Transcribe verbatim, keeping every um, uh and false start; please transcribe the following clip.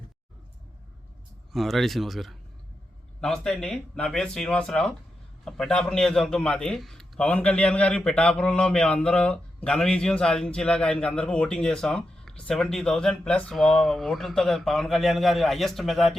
Ready Srinivas గారు. నమస్తే అండి, నా పేరు శ్రీనివాసరావు, పిఠాపురం నియోజకవర్గం మాది. పవన్ కళ్యాణ్ గారి పిఠాపురంలో మేమందరూ ఘన విజయం సాధించేలాగా ఆయనకి అందరికీ ఓటింగ్ చేసాం. Seventy thousand plus ఓట్లతో పవన్ కళ్యాణ్ గారి హైయెస్ట్ మెజార్టీ.